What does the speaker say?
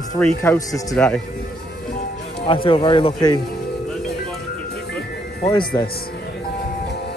Three coasters today. I feel very lucky. What is this?